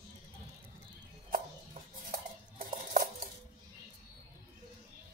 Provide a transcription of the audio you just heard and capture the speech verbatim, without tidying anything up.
(no speech)